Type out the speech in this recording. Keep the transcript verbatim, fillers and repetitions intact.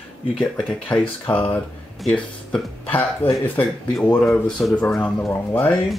You get like a case card if the pack, if the, the order was sort of around the wrong way.